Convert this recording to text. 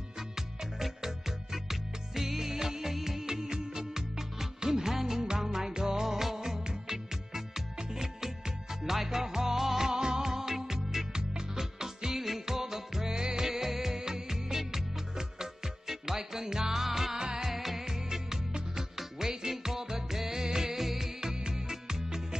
See him hanging round my door like a hawk, stealing for the prey, like the night waiting for the day.